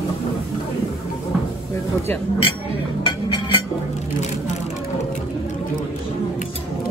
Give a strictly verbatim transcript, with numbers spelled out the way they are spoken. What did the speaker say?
これこっちやな。